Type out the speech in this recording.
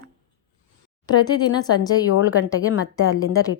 ಪ್ರತಿದಿನ ಸಂಜೆ 7 ಗಂಟೆಗೆ ಮತ್ತೆ ಅಲ್ಲಿಂದ.